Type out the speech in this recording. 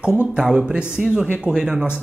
Como tal, eu preciso recorrer à nossa